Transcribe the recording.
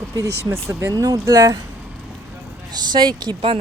Kupiliśmy sobie nudle, szejki.